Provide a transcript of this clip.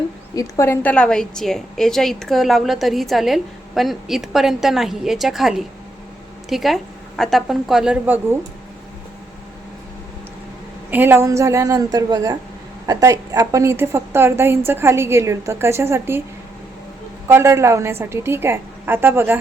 इथपर्यंत लावायची आहे. याच्या इतकं लावलं तरीही चालेल, पण इथपर्यंत नाही, याच्या खाली. ठीक आहे. आता आपण कॉलर बघू. हे लावून झाल्यानंतर बघा, आता आपण इथे फक्त अर्धा इंच खाली गेलेलो, तर कशासाठी? कॉलर लावण्यासाठी. ठीक आहे. आता बघा.